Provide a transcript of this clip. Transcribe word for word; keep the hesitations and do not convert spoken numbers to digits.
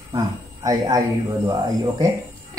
Nah, I I dua dua. Are you okay?